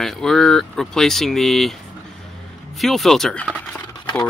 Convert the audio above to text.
Alright, we're replacing the fuel filter for